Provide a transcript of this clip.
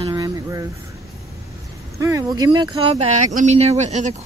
Panoramic roof. All right, well, give me a call back. Let me know what other